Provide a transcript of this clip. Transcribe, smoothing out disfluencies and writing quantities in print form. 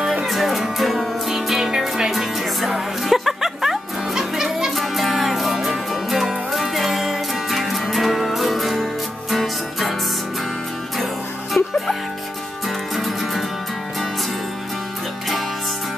Don't go. She gave everybody a picture of her. More than you know. So let's go back to the past.